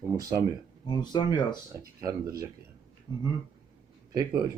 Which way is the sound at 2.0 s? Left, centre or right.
Centre.